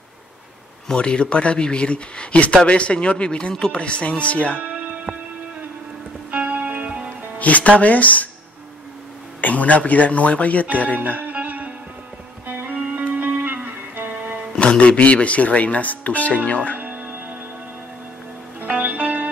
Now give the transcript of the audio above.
Morir para vivir. Y esta vez, Señor, vivir en tu presencia. Y esta vez en una vida nueva y eterna, donde vives y reinas tú, Señor.